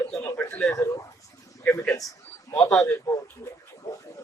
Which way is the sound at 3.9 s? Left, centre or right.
Left.